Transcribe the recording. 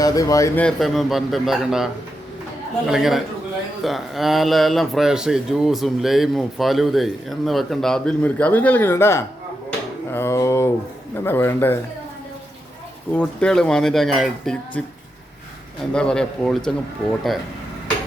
അത് വൈകുന്നേരത്തൊന്നും പറഞ്ഞിട്ട് എന്താക്കണ്ട, നിങ്ങളിങ്ങനെ എല്ലാം ഫ്രഷ് ജ്യൂസും ലൈമും ഫലൂദയും എന്ന് വെക്കണ്ട. അബിൽ മിൽക്ക്, അബിൽ മിൽക്ക് ഉണ്ടാ. ഓ, എന്താ വേണ്ടേ? കുട്ടികൾ വന്നിട്ട് അങ്ങ് അടിച്ച് എന്താ പറയുക, പൊളിച്ചങ്ങ് പോട്ടെ.